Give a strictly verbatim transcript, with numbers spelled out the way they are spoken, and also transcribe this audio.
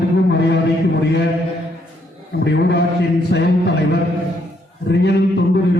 மரியாதைக்கும் உரிய நம்முடைய ஊராட்சியின் செயல் தலைவர், ரியல் தொண்டு.